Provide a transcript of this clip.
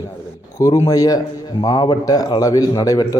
குறுமைய மாவட்ட அளவில் நடைபெற்ற.